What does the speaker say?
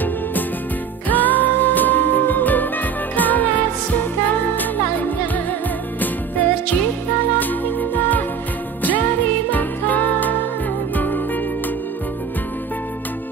Kaulah segalanya, terciptalah indah dari matamu.